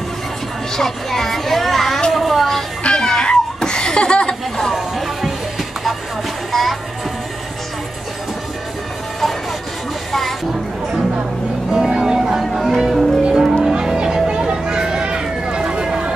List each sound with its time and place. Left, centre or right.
0.7 s speech: centre
2.1 s a sound: centre
2.8 s chuckle: centre
4.7 s music: centre
11.7 s music: centre
12.4 s music: centre